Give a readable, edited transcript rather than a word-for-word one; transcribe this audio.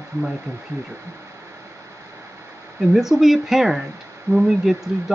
to my computer. And this will be apparent when we get to the